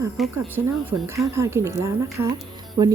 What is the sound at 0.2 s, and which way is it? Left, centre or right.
Speech, centre.